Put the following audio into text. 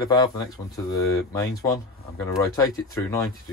The valve, the next one to the mains one. I'm going to rotate it through 90